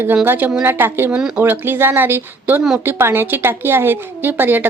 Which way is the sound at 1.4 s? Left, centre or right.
Right.